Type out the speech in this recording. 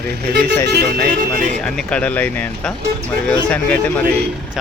మరి హెవీ సైజులో ఉన్నాయి. మరి అన్ని కడలు అయినాయంట. మరి వ్యవసాయానికి అయితే మరి.